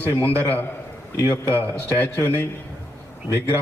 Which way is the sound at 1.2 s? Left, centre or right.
Left.